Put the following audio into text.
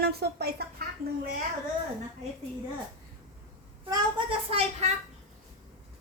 น้ำซุปไปสักพักหนึ่งแล้วเด้อนะคะ FC เด้อ เราก็จะใส่ผัก